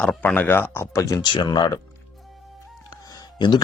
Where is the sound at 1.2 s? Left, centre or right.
Left.